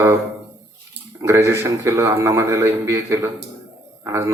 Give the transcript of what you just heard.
Graduation केलं, अण्णामलाईला MBA केलं. आज.